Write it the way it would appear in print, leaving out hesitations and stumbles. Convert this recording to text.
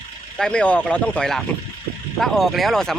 ถ้าไม่ออกเราต้องถอยหลัง ถ้าออกแล้วเราสามารถ